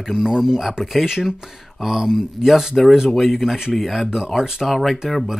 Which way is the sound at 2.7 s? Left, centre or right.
Centre.